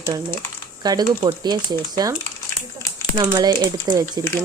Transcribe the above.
കടുക് പൊട്ടിയ ശേഷം നമ്മൾ എടുത്ത് വെച്ചിരിക്കുന്ന.